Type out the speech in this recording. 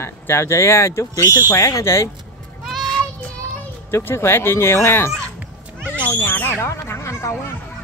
Chào chị ha, chúc chị sức khỏe nha chị. Chúc sức khỏe chị nhiều ha. Cái ngôi nhà đó rồi đó, nó thẳng anh câu á.